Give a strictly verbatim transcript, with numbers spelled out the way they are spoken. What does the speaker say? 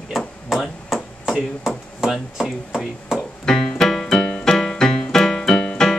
Again, one, two, one, two, three, four.